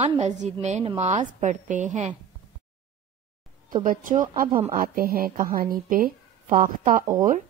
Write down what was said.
मस्जिद में नमाज पढ़ते हैं। तो बच्चों, अब हम आते हैं कहानी पे, फाख्ता और।